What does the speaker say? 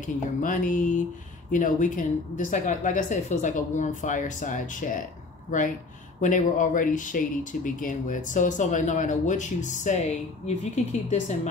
Your money. You know, we can just like I said, it feels like a warm fireside chat, right? When they were already shady to begin with. So it's like no matter what you say, if you can keep this in mind.